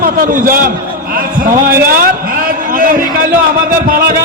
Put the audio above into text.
মাতার উজান। বাবা, এবার আগামীকালও আমাদের পালা।